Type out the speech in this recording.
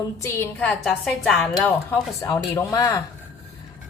นมจีนค่ะจัดใส่จานแล้วเฮาก็สิเอานี่ลงมา